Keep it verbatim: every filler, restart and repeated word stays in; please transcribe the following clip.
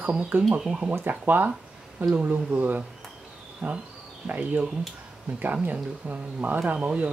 Không có cứng mà cũng không có chặt quá, nó luôn luôn vừa. Đó, đậy vô cũng mình cảm nhận được, mở ra mở vô.